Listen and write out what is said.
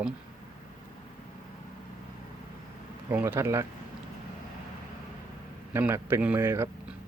ม องค์กระทัดรัก น้ำหนักตึงมือครับ